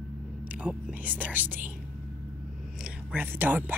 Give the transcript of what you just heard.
Oh, he's thirsty. We're at the dog park.